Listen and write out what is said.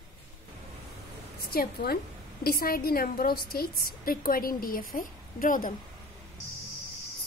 Step 1. Decide the number of states required in DFA. Draw them.